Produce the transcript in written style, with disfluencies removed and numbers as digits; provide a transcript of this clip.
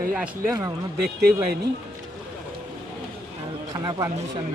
এই আসলাম, এখনো দেখতেই পাইনি। আর থানা পারমিশন।